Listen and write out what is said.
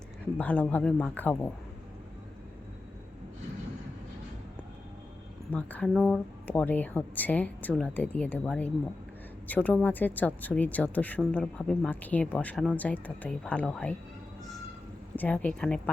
ভালোভাবে মাখাবো। মাখানোর পরে হচ্ছে চুলাতে দিয়ে দেবো। আর এই ছোটো মাছের চচ্চড়ি যত সুন্দরভাবে মাখিয়ে বসানো যায় ততই ভালো হয়। যাই হোক, এখানে।